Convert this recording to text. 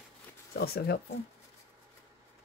It's also helpful.